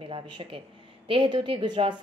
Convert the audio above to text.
લાવી શકે તે હેતુથી ગુજરાત.